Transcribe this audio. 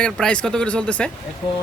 Price কত করে চলতেছে? এখন?